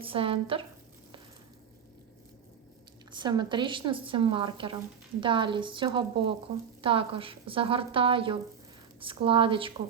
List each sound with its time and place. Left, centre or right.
0.0 s a woman's voice: centre
3.1 s a woman's voice: centre